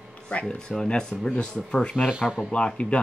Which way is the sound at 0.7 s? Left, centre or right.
Centre.